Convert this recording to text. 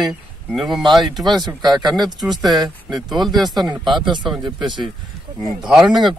నువ్వు మా ఇటువైపు కన్నెత్తి చూస్తే నీ తోలు తీస్తా, నిన్ను పాతేస్తామని చెప్పేసి దారుణంగా.